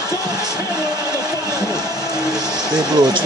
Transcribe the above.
They blew a